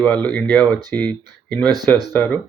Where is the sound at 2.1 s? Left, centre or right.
Left.